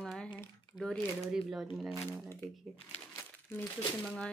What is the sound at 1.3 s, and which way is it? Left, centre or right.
Speech, centre.